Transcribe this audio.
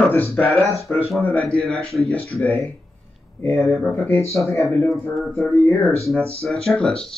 Know if this is badass, but it's one that I did actually yesterday, and it replicates something I've been doing for 30 years, and that's checklists.